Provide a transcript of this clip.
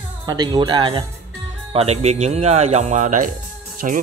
Made in USA nha. Và đặc biệt những dòng đấy sản xuất.